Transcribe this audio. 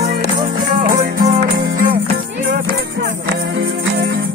Ой, Маруся, и опять понравилось.